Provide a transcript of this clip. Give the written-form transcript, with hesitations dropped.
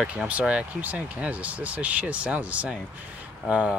I'm sorry, I keep saying Kansas. This shit sounds the same.